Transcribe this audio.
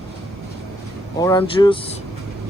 Orange juice.